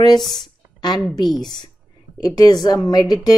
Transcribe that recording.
Forests and bees. It is a meditative.